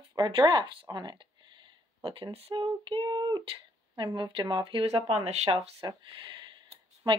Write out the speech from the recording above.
or giraffes on it. Looking so cute. I moved him off. He was up on the shelf, so my